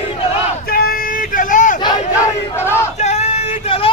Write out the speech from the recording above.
Jai Etela! Jai Etela!